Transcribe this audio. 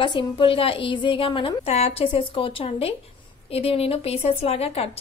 సింపుల్గా ఈజీగా మనం తయారు చేసేసుకోవచ్చు అండి. ఇది నేను పీసెస్ లాగా కట్